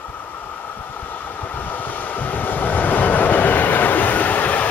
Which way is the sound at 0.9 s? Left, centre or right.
Left.